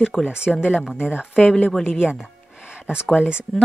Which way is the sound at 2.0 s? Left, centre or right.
Centre.